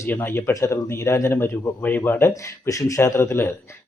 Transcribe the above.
ചെയ്യണം. അയ്യപ്പ ക്ഷേത്രത്തിൽ നീരാഞ്ജനം വഴിപാട്, വിഷ്ണു ക്ഷേത്രത്തിൽ.